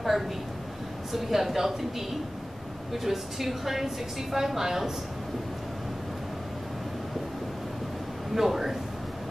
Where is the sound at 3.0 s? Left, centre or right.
Centre.